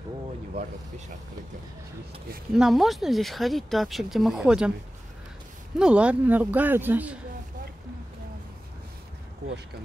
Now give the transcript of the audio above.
Не ворот, видишь, открыто. Нам можно здесь ходить-то вообще, где мы ходим? Ну ладно, наругают, значит. Кошка.